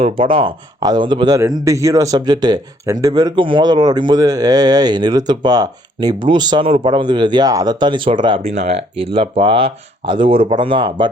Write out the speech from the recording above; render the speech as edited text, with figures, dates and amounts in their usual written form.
ஒரு படம், அதை வந்து பார்த்தா ரெண்டு ஹீரோ சப்ஜெக்ட்டு, ரெண்டு பேருக்கும் மோதல் வரும் அப்படிங்கும்போது, ஏய் ஏய் நிறுத்துப்பா, நீ ப்ளூஸான ஒரு படம் வந்து பார்த்தியா, அதைத்தான் நீ சொல்கிற அப்படின்னாங்க. இல்லைப்பா, அது ஒரு படம் தான். பட்.